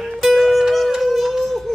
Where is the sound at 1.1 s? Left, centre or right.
Centre.